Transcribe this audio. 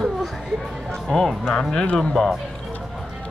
โอ้น้ำนี้ลืมบอก